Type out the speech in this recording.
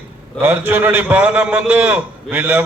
అర్జునుడి బాణం ముందు వీళ్ళ.